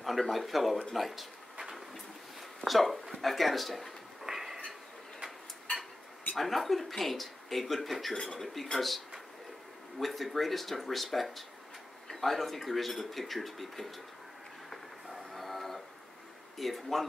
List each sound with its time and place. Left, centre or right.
0.0 s speech: centre
0.9 s a sound: centre
2.6 s speech: centre
4.3 s a sound: centre
6.3 s speech: centre
8.1 s speech: centre
8.7 s speech: centre
15.0 s train: centre
16.5 s speech: centre